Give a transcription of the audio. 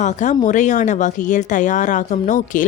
முறையான வகையில் தயாராகும் நோக்கில்.